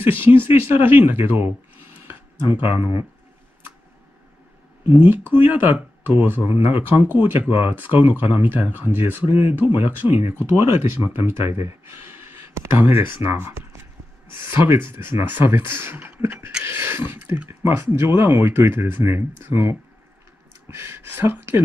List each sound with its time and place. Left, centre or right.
0.0 s speech: right
2.0 s a sound: right
4.8 s speech: right